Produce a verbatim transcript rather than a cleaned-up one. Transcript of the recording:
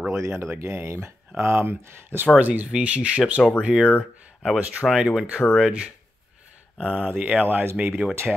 Really the end of the game. Um, as far as these Vichy ships over here, I was trying to encourage uh, the Allies maybe to attack.